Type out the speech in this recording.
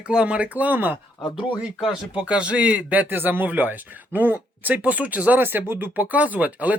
Реклама, реклама, а другий каже: "Покажи, де ти замовляєш". Ну, це по суті зараз я буду показувати, але.